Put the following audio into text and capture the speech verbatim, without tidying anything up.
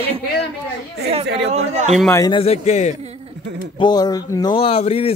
En serio, pues. Imagínense que por no abrir.